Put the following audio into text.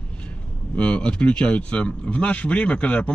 Отключаются. В наше время, когда,